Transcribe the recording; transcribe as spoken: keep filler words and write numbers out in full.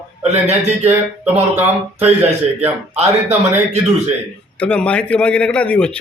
એટલે ત્યાંથી કે તમારું કામ થઈ જાય છે કે એમ આ રીતના મને કીધું છે. તમે માહિતી માંગીને કેટલા દિવસ?